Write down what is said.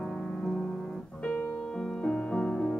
(no speech)